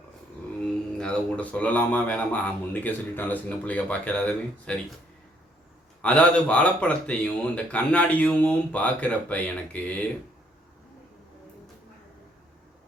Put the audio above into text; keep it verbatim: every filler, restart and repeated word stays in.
அதை உங்கள்கிட்ட சொல்லலாமா வேணாமா? முன்னுக்கே சொல்லிட்டான்ல சின்ன பிள்ளைங்க பார்க்கலாதுன்னு. சரி, அதாவது வாழைப்பழத்தையும் இந்த கண்ணாடியும் பார்க்குறப்ப எனக்கு.